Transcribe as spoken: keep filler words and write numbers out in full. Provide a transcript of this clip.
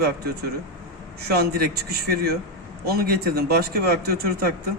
Aktüatörü. Şu an direkt çıkış veriyor. Onu getirdim. Başka bir aktüatörü taktım.